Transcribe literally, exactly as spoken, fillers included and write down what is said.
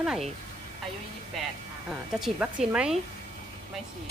ไหร่ อายุ ยี่สิบแปด ค่ะ อ่าจะฉีดวัคซีนไหม ไม่ฉีด